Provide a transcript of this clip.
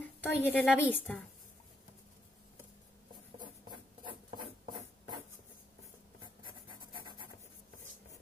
Togliere la vista.